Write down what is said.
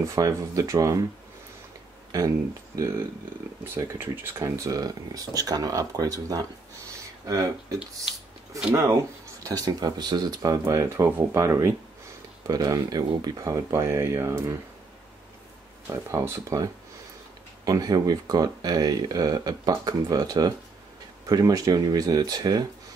5 of the drum, and the circuitry just kind of upgrades with that. It's for now, for testing purposes, it's powered by a 12-volt battery, but it will be powered by a power supply. On here we've got a buck converter. Pretty much the only reason it's here